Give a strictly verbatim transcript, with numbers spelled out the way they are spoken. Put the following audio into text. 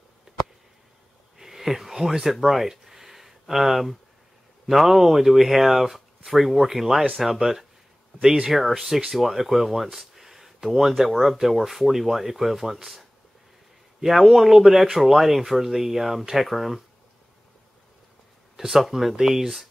And boy, is it bright. Um, not only do we have three working lights now, but these here are sixty watt equivalents. The ones that were up there were forty watt equivalents. Yeah, I want a little bit extra lighting for the um, tech room to supplement these.